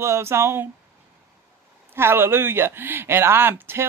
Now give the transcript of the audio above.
Gloves on. Hallelujah. And I'm telling